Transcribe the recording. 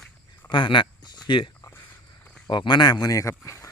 พาหนะที่ ออกมาหน้ามื้อนี้ครับ